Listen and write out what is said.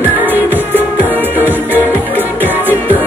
머리부터 뽕뽕 발끝까지.